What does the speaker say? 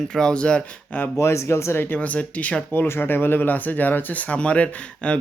Trouser, boys গার্লসের item আছে, T shirt, polo shirt available আছে। যারা হচ্ছে সামারের।